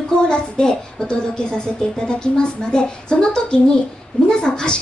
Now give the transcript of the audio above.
コーラスでお届けさせていただきますので、その時に皆さん歌詞。